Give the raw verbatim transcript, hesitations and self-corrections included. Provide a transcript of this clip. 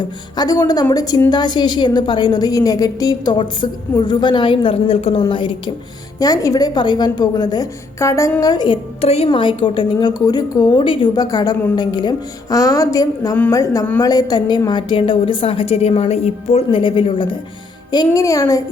അതുകൊണ്ട് നമ്മുടെ ചിന്താശേഷി എന്ന് പറയുന്നത് ഈ നെഗറ്റീവ് തോട്ട്സ് മുഴുവനായും നിറഞ്ഞു നിൽക്കുന്ന ഒന്നായിരിക്കും. ഞാൻ ഇവിടെ പറയുവാൻ പോകുന്നത്, കടങ്ങൾ എത്രയും ആയിക്കോട്ടെ, നിങ്ങൾക്ക് ഒരു കോടി രൂപ കടമുണ്ടെങ്കിലും ആദ്യം നമ്മൾ നമ്മളെ തന്നെ മാറ്റേണ്ട ഒരു സാഹചര്യമാണ് ഇപ്പോൾ നിലവിലുള്ളത്. എങ്ങനെയാണ്?